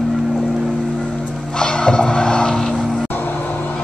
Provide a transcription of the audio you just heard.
(no speech)